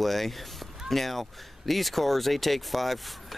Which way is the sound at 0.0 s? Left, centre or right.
Centre.